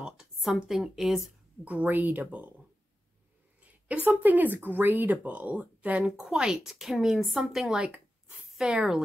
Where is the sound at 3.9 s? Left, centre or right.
Right.